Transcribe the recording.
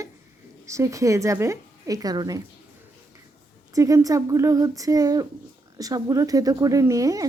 সে খেয়ে যাবে এই কারণে। চিকেন চাপগুলো হচ্ছে সবগুলো থেতো করে নিয়ে।